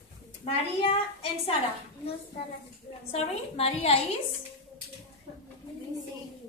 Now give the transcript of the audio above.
Maria and Sarah. Sorry, Maria is?